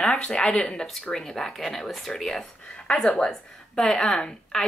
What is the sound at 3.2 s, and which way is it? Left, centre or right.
Speech, centre.